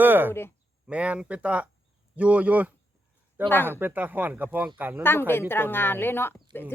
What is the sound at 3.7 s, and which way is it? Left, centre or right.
Speech, right.